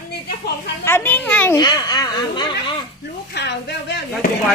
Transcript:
อันนี้ไง อ้าว มา มา รู้ข่าวแว่วๆ อยู่